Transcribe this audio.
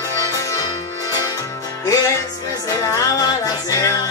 Y después de la balacera.